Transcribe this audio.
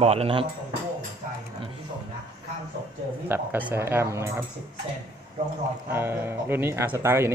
บอร์ดแล้วนะครับ จับกระแสแอมป์นะครับ รุ่นนี้ R Star ก็อยู่